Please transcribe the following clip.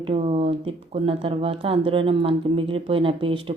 తిప్పుకున్న తర్వాత అందులోనే మనకి మిగిలిపోయిన పేస్ట్.